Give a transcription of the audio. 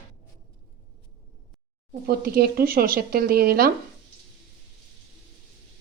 উপর থেকে একটু সর্ষের তেল দিয়ে দিলাম।